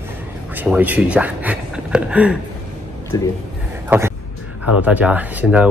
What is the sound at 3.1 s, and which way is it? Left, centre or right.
Speech, centre.